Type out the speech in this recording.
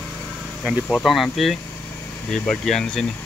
Yang dipotong nanti di bagian sini.